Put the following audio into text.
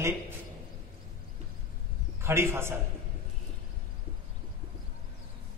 खड़ी फसल।